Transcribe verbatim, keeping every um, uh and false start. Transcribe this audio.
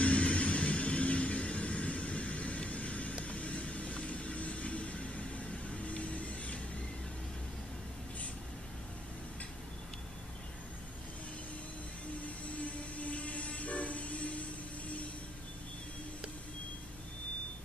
(no speech)